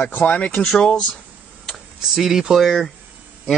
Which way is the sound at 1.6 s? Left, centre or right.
Centre.